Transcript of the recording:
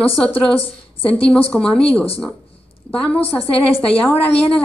Nosotros sentimos como amigos, ¿no? Vamos a hacer esta y ahora viene.